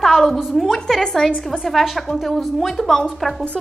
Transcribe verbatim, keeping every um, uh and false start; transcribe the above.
Catálogos muito interessantes que você vai achar conteúdos muito bons para consumir.